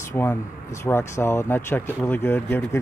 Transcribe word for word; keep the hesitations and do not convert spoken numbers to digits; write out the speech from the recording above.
This one is rock solid, and I checked it really good, gave it a good